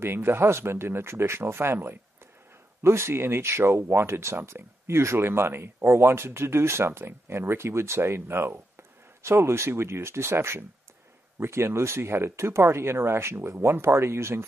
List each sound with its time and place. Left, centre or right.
0.0 s speech: right